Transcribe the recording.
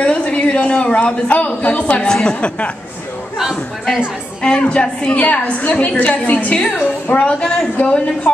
For those of you who don't know, Rob is Oh, Googolplexian. And Jesse. Yeah, I was gonna think Jesse too. We're all gonna go in the car.